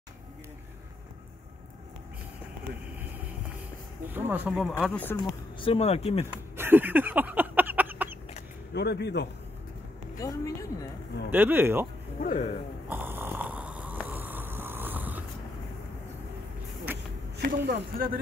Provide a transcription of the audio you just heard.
이게 그래. 좀만 손보면 아주 쓸만할 끼입니다. 요래 비도. 테르미니온이네. 때르예요? 그래. 시동도 한번 찾아드려.